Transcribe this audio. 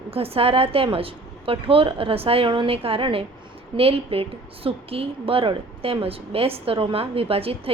ઘસારા તેમજ કઠોર રસાયણોને કારણે નેલ પ્લેટ સૂકી, બરડ તેમજ બે સ્તરોમાં વિભાજિત થઈ.